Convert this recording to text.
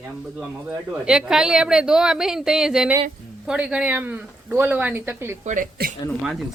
આમ બધું આમ હવે અડવા. એક ખાલી આપણે દોવા બેહીને તઈએ જ એને થોડી ઘણી આમ ડોલવાની તકલીફ પડે. એનું માંજીને.